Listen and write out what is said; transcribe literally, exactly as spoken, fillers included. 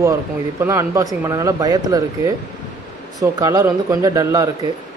இருக்கும். இது இப்போ தான் அன்பாக்சிங் பண்ணனால பயத்தில் இருக்குது. ஸோ கலர் வந்து கொஞ்சம் டல்லாக இருக்குது.